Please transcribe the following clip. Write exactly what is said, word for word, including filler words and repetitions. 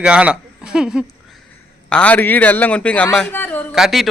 காணோம். ஆடு கீடு எல்லாம் கொண்டு போய் எங்கள் அம்மா கட்டிட்டு.